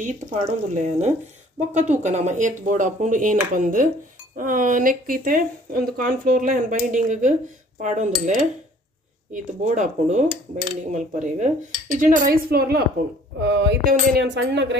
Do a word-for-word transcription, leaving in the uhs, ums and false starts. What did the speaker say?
ಈತ್ ಪಾಡೊಂದುಲ್ಲೆ ಯಾನು ಬೊಕ್ಕ ತೂಕ ನಮ್ಮ ಏತ್ ಬೋರ್ಡ್ ಹಾಕೊಂಡು ಏನಪ್ಪ ಅಂದು ನೆಕ್ ಐತೆ ಒಂದು ಕಾರ್ನ್ಫ್ಲೋರ್ಲ ಏನು ಬೈಂಡಿಂಗ್ ಪಾಡೊಂದುಲ್ಲೆ ಈತ್ ಬೋರ್ಡ್ ಹಾಕೊಂಡು ಬೈಂಡಿಂಗ್ ಮಲ್ಪರಿಗ ಇಜ್ಜಿಂಡ ರೈಸ್ ಫ್ಲೋರ್ಲ ಹಾಕೊಂಡು. ಇತ್ತೆ ಒಂದು ಏನು ಸಣ್ಣ.